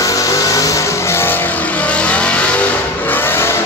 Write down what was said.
(no speech)